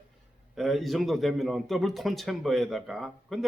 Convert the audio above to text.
이 정도 되면은 double tone chamber에다가 근데.